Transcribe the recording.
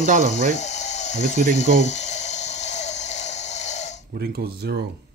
Right? At least we didn't go zero.